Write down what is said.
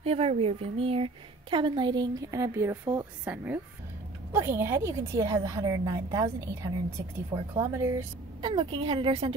We have our rear view mirror, cabin lighting, and a beautiful sunroof. Looking ahead, you can see it has 109,864 kilometers. And looking ahead at our center